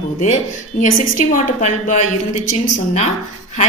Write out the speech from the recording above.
போது இங்கே 60 வாட் பல்பாக இருந்துச்சுன்னு சொன்னால் ஹை.